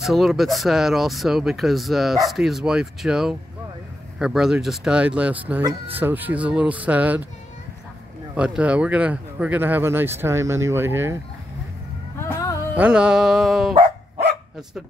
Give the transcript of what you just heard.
It's a little bit sad also because Steve's wife, Joe, her brother just died last night, so she's a little sad. But we're gonna have a nice time anyway here. Hello. Hello. That's the